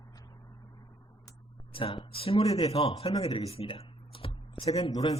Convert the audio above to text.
자, 실물에 대해서 설명해 드리겠습니다. 책은 노란색.